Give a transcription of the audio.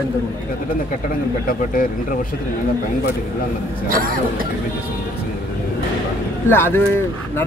கிட்டத்தட்ட இந்த கட்டடங்கள் கட்டப்பட்டு 2.5 வருஷத்துக்கு மேலே பயன்பாட்டுக்கு இல்லாமல் இருந்துச்சு. அதனால ஒரு டேமேஜஸ் வந்துருச்சுங்கிறது. இல்லை, அது.